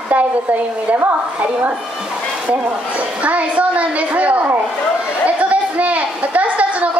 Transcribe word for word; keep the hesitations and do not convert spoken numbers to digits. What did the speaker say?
ライブという意味でもあります。でもはい、そうなんですよ。はい。えっとですね、私たちの